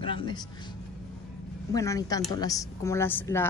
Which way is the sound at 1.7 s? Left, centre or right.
Centre.